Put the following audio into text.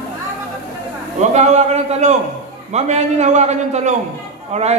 Huwag hawakan ng talong. Mamaya nyo na hawakan yung talong. Alright?